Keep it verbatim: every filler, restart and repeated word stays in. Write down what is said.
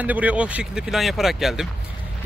Ben de buraya o şekilde plan yaparak geldim.